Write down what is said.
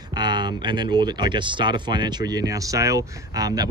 And then, or I guess start of financial year now sale that.